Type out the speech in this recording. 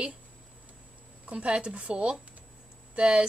Compared to before. There's